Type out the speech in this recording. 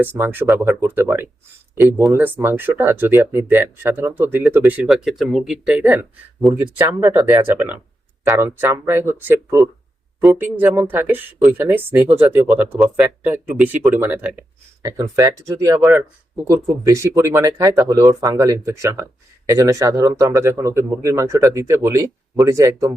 মাংস ব্যবহার করতে পারি। এই বোনলেস মাংসটা যদি আপনি দেন, সাধারণত দিলে তো বেশিরভাগ ক্ষেত্রে মুরগিরটাই দেন, মুরগির চামড়াটা দেয়া যাবে না। কারণ চামড়ায় হচ্ছে প্রোটিন যেমন থাকে, ওইখানে স্নেহ জাতীয় পদার্থ বা ফ্যাটটা একটু বেশি পরিমাণে থাকে। এখন ফ্যাট যদি আবার কুকুর খুব বেশি পরিমাণে খায় তাহলে ওর ফাঙ্গাল ইনফেকশন হয়। এজন্য সাধারণত আমরা যখন ওকে মুরগির মাংসটা দিতে বলি, বলি যে একদম।